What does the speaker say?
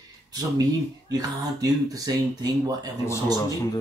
Doesn't mean you can't do the same thing what everyone else can do.